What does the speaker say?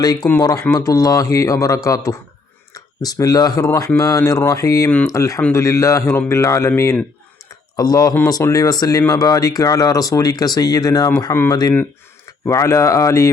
അലൈക്കും വറഹ്മത്തുള്ളാഹി വബറകാതുഹു. ബിസ്മില്ലാഹിർ റഹ്മാനിർ റഹീം. അൽഹംദുലില്ലാഹി റബ്ബിൽ ആലമീൻ. അല്ലാഹുമ്മ സ്വല്ലി വസല്ലിം വബാരിക് അലാ റസൂലിക സയ്യിദിനാ മുഹമ്മദിൻ വഅലാ ആലി.